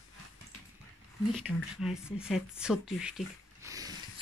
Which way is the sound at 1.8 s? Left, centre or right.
Centre.